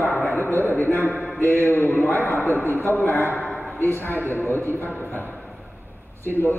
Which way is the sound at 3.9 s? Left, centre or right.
Left.